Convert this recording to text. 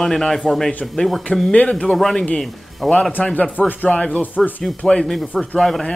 In I formation. They were committed to the running game. A lot of times that first drive, those first few plays, maybe first drive and a half.